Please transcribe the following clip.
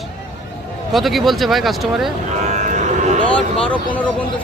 কত কি বলছে ভাই কাস্টমারে? 10, 12, 15 পর্যন্ত।